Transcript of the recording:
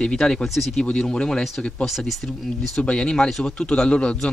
Evitare qualsiasi tipo di rumore molesto che possa disturbare gli animali, soprattutto dalla loro zona.